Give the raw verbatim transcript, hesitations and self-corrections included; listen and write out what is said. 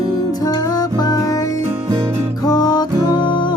เธอไป ขอโท